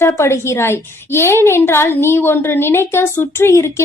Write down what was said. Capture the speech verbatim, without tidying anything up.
கஷ்டப்படுகிறாய். ஏனென்றால் நீ ஒன்று நினைக்க சுற்றி இருக்கின்ற.